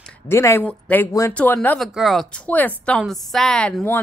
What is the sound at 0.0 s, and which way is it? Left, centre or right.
A woman's voice, centre.